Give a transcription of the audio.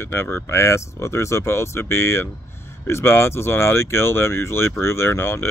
It never passes what they're supposed to be, and responses on how to kill them usually prove they're known to